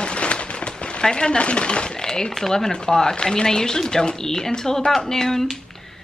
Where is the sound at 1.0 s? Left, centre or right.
Left.